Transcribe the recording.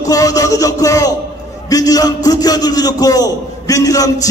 너도 좋고 민주당 국회의원들도 좋고 민주당.